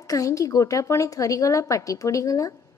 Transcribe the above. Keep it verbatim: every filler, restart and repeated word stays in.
କାହିଁକି ଗୋଟାପଣେ ଥରିଗଲା, ପାଟି ପଡ଼ିଗଲା?